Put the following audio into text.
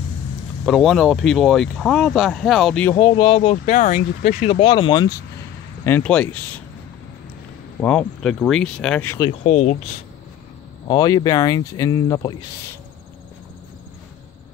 But I wonder people are like, how the hell do you hold all those bearings, especially the bottom ones, in place? Well, the grease actually holds all your bearings in the place.